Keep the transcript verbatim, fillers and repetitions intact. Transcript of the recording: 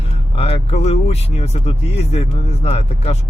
А коли учні оце тут їздять, ну не знаю, така школа.